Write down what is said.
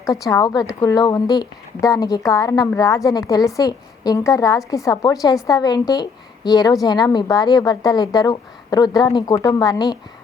చావు బ్రతుకుల్లో ఉంది. దానికి కారణం రాజ్ అని తెలిసి ఇంకా రాజ్కి సపోర్ట్ చేస్తావేంటి? ఏ రోజైనా మీ భార్య భర్తలు ఇద్దరు రుద్రాని కుటుంబాన్ని.